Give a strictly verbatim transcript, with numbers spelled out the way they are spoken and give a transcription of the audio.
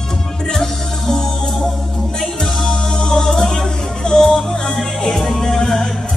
รักหนู น้อยๆขอให้นาน